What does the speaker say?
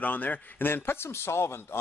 On there, and then put some solvent on.